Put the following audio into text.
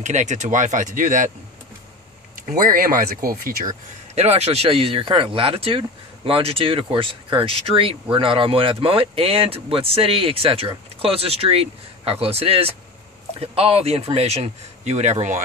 Connect it to Wi-Fi to do that. Where Am I is a cool feature. It'll actually show you your current latitude, longitude, of course, current street, we're not on one at the moment, and what city, etc. Closest street, how close it is, all the information you would ever want.